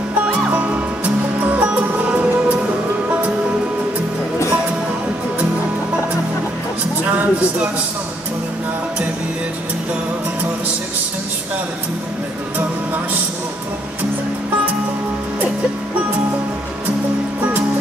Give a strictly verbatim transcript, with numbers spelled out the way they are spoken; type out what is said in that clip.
Sometimes it's like someone pulling out every edge and door, or a six-inch valley through the middle of my soul.